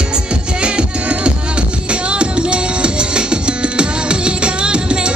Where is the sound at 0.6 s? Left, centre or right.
Right.